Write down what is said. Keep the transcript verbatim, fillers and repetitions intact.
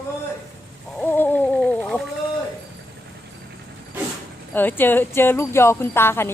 โอ้โอ้โอ้โอ้ เออเจอเจอลูกยอคุณตาค่ะนี่.